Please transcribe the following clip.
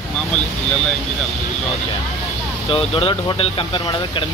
ಮಾಮೂಲಿ ಇಲ್ಲೆಲ್ಲ ಹೆಂಗಿದೆ ಅಲ್ಲಿ ಇಲ್ಲೂ. ಓಕೆ, ಸೊ ದೊಡ್ಡ ದೊಡ್ಡ ಹೋಟೆಲ್ ಕಂಪೇರ್ ಮಾಡಿದ್ರೆ ಕಡಿಮೆ.